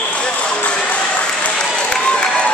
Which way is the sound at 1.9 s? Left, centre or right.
Centre.